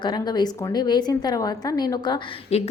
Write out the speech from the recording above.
ప్రకారంగా వేసుకోండి. వేసిన తర్వాత నేను ఒక ఎగ్.